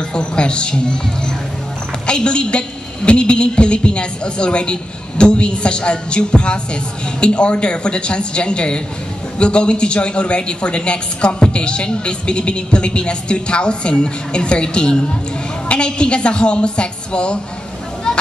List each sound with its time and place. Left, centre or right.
0.1 s a woman's voice: left